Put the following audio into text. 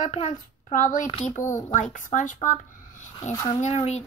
SquarePants, probably people like SpongeBob, and so I'm gonna read.